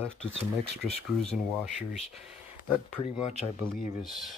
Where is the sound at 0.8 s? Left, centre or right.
Left.